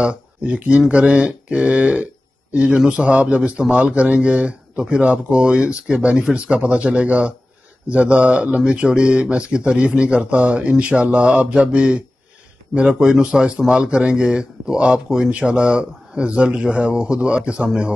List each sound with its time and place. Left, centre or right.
0.0 s a man's voice: centre